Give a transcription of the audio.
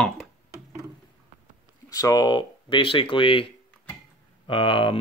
So basically,